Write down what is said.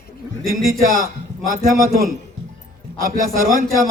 दिंडीच्या माध्यमातून आपल्या सर्वांच्या.